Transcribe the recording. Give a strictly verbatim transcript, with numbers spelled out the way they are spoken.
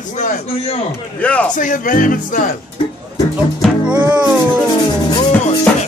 Style. New York. Yeah. Sing it Bahamian style. Oh. Oh, shit.